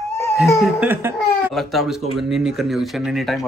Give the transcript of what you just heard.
लगता है अब इसको नीनी करनी होगी, इसका नीनी टाइम।